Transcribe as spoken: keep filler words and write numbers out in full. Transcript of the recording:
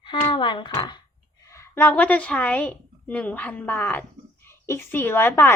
ห้า วันค่ะ เราก็จะใช้ หนึ่งพัน บาท อีก สี่ร้อย บาท